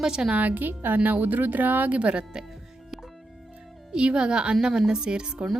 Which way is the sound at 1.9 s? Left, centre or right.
Right.